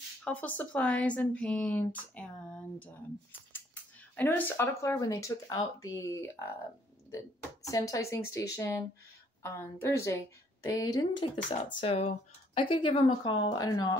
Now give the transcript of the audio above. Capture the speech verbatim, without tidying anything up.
Helpful supplies and paint. And um, I noticed Autochlor, when they took out the, uh, the sanitizing station on Thursday, they didn't take this out. So I could give them a call. I don't know.